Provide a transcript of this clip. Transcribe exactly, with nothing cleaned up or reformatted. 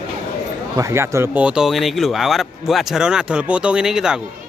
Wah, ya adol foto ngene iki lho. Aku arep mbok ajarono adol foto ngene iki to aku.